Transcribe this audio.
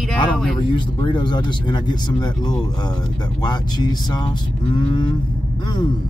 I don't never use the burritos. I get some of that little that white cheese sauce. Mmm.